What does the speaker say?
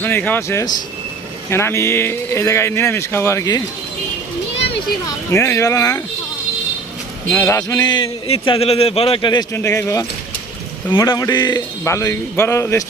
মানে খাওয়া শেষ, এখন আমি এই জায়গায় নিরামিষ খাবো আর কি। নিরামিষ ভালো না? না, রাসমণি ইচ্ছা ছিল যে বড় একটা রেস্টুরেন্টে খাইবো, তো মোটামুটি ভালোই বড়।